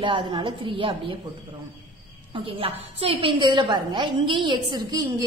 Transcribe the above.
அதனால 3 அப்படியே போட்டுக்கிறோம். ஓகேங்களா? சோ இப்போ இந்த இதுல பாருங்க, இங்கேயும் எக்ஸ் இருக்கு, இங்க.